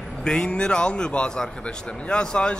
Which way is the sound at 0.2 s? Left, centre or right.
Centre.